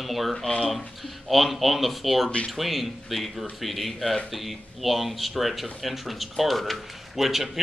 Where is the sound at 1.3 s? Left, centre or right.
Centre.